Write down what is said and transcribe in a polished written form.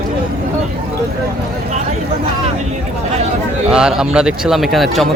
আর আমরা দেখছিলাম এখানে চমৎকার।